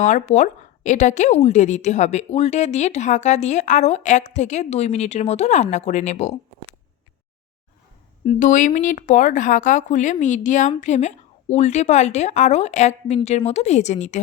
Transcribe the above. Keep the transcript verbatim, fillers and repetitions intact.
নেওয়ার পর এটাকে উল্টে দিতে হবে। উল্টে দিয়ে ঢাকা দিয়ে আরও এক থেকে দুই মিনিটের মতো রান্না করে নেব। দুই মিনিট পর ঢাকা খুলে মিডিয়াম ফ্লেমে উল্টে পাল্টে আরও এক মিনিটের মতো ভেজে নিতে।